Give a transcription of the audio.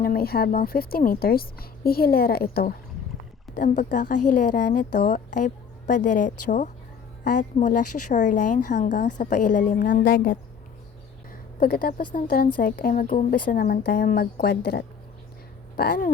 Na may habang 50 meters, ihilera ito. At ang pagkakahilera nito ay padiretso at mula sa shoreline hanggang sa pailalim ng dagat. Pagkatapos ng transect ay mag-uumpisa naman tayo mag-quadrat. Paano?